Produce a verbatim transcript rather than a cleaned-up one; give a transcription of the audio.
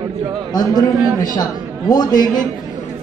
अंदरूनी नशा वो देंगे।